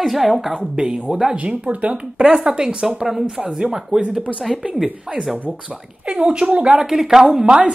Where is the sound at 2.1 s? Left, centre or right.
Centre.